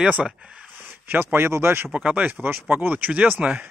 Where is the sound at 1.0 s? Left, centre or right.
Right.